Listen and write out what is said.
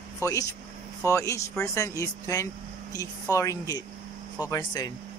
For each person is 24 ringgit for person.